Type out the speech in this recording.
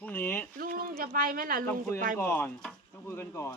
พรุ่งนี้ ลุงจะไปไหมล่ะ ลุง ต้องคุยกันก่อน ต้องคุยกันก่อน